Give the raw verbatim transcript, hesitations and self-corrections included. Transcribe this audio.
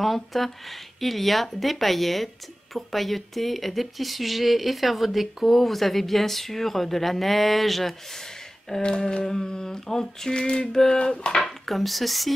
Il y a des paillettes pour pailleter des petits sujets et faire vos décos. Vous avez bien sûr de la neige euh, en tube comme ceci.